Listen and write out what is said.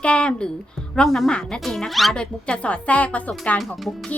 แก้มหรือร่องน้ำหมากนั่นเองนะคะ โดยปุ๊กจะสอดแทรกประสบการณ์ของปุ๊กที่